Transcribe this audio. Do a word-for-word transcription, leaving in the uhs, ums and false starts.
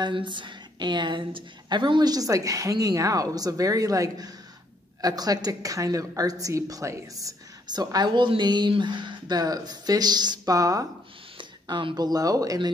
And everyone was just like hanging out. It was a very like eclectic kind of artsy place. So I will name the fish spa um, below, and then